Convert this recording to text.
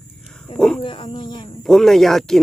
แต่ต้องเลือกเอาหน่วยใหญ่มัน ผมน่ะอยากกิน